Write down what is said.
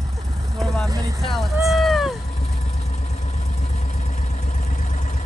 One of my many talents.